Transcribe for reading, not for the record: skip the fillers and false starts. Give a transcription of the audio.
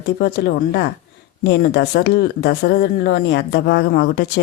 అధిపతులు ఉండా నేను దశరథునిలోని అర్ధభాగం అగుటచే.